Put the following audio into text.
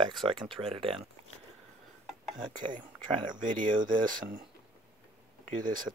Back so I can thread it in. Okay, I'm trying to video this and do this at